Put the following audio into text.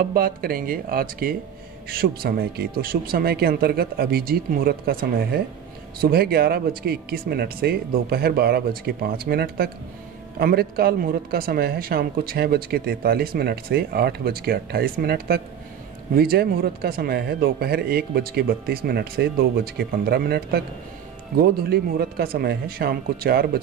अब बात करेंगे आज के शुभ समय की। तो शुभ समय के अंतर्गत अभिजीत मुहूर्त का समय है सुबह 11:21 से दोपहर 12:05 तक। अमृतकाल मुहूर्त का समय है शाम को 6:43 से 8:28 तक। विजय मुहूर्त का समय है दोपहर 1:32 से 2:15 तक। गोधूली मुहूर्त का समय है शाम को 4।